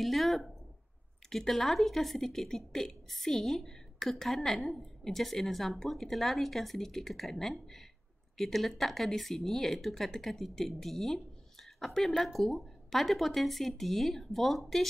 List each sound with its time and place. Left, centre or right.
0.0 s a woman's voice: centre